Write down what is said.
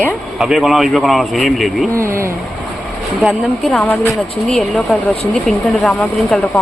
అవే కొనాలి, ఇవే కొనాల్సిన ఏం లేదు. గంధంకి రామా గ్రీన్ వచ్చింది, ఎల్లో కలర్ వచ్చింది, pink and Rama green colour.